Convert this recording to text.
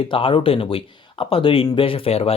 താഴോട്ട് തന്നെ പോയി. അപ്പോൾ അതൊരു inversion fair value.